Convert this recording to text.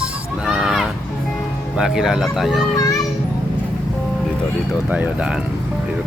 Na makilala tayo. Dito tayo daan. Dito.